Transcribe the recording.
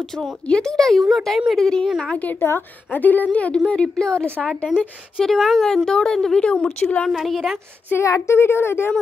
முடிச்சிருவோம். எதுக்குடா இவ்வளோ டைம் எடுக்கிறீங்க நான் கேட்டால் அதுலேருந்து எதுவுமே ரிப்ளை வரல சார்ட்டேன்னு. சரி வாங்க, இதோட இந்த வீடியோ முடிச்சுக்கலாம்னு நினைக்கிறேன். சரி, அடுத்த வீடியோவில் இதே மாதிரி.